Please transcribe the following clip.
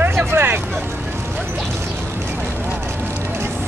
American flag.